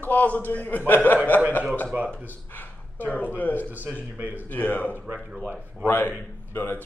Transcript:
Claus until you. My friend jokes about this terrible decision you made as a 10-year-old to wreck your life. You know Right. What I mean? No, that's